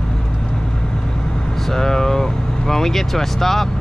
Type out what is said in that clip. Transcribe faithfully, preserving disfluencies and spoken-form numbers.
So when we get to a stop,